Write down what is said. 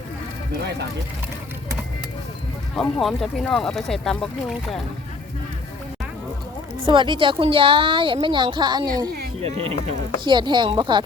หอมๆจ้ะพี่น้องเอาไปใส่ตำบักหุ่งจ้ะ สวัสดีจ้ะคุณยายแม่นหยังคะอันนี้ เขียดแห้ง เขียดแห้งบ่ค่ะ